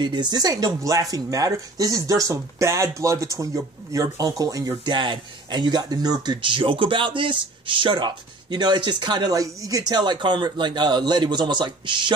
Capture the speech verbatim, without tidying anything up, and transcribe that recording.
It is. This ain't no laughing matter. This is, there's some bad blood between your, your uncle and your dad, and you got the nerve to joke about this? Shut up. You know, it's just kind of like, you could tell like Carmen, like uh, Letty was almost like, shut